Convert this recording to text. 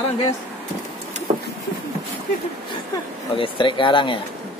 Guys. Oke, strike karang ya.